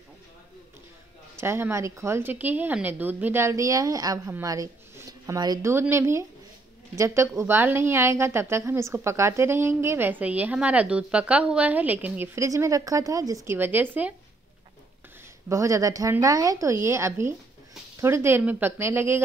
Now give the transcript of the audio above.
चाय हमारी खौल चुकी है, हमने दूध भी डाल दिया है। अब हमारे दूध में भी जब तक उबाल नहीं आएगा तब तक हम इसको पकाते रहेंगे। वैसे ये हमारा दूध पका हुआ है, लेकिन ये फ्रिज में रखा था जिसकी वजह से बहुत ज़्यादा ठंडा है, तो ये अभी थोड़ी देर में पकने लगेगा।